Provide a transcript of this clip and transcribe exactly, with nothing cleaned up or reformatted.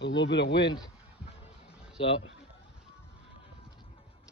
A little bit of wind. So.